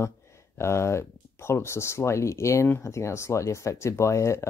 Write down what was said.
Polyps are slightly in. I think that's slightly affected by it.